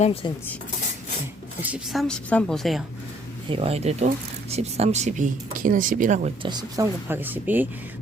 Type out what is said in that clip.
3cm. 네, 13, 13 보세요. 네, 이 아이들도 13, 12. 키는 10이라고 했죠. 13 곱하기 12.